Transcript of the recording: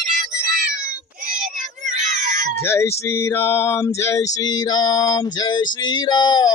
Jai Shri Ram, Jai Shri Ram, Jai Shri Ram.